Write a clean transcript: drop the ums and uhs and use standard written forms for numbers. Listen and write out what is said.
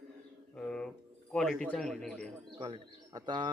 Quality चांगली निघली. Quality आता.